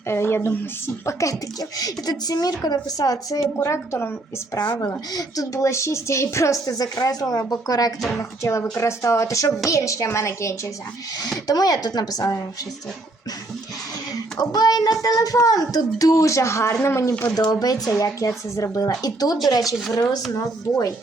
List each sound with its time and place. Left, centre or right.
0.1 s speech: left
1.8 s speech: left
3.6 s speech: left
4.5 s speech: left
5.1 s speech: left
8.2 s speech: left
11.4 s speech: left
14.3 s speech: left
17.3 s speech: left
20.3 s speech: left